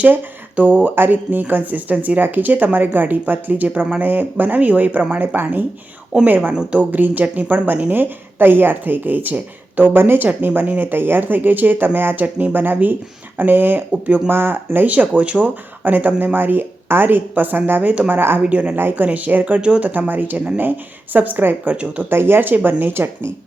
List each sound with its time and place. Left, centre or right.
0.0 s a woman's voice: right
6.5 s a woman's voice: centre
6.7 s a woman's voice: right
15.2 s speech: right
15.8 s a woman's voice: right
18.1 s speech: right
18.4 s speech: right
18.8 s speech: right
19.0 s a woman's voice: right
22.1 s speech: right